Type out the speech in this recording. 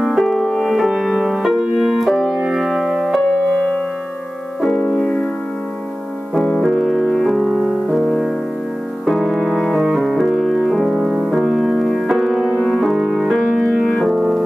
(no speech)